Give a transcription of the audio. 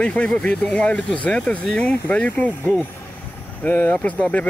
Foi envolvido um AL200 e um veículo Gol. A polícia da OAB.